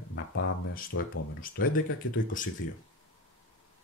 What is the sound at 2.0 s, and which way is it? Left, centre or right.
Speech, left.